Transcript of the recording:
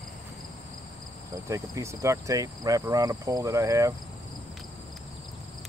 So I take a piece of duct tape, wrap it around a pole that I have.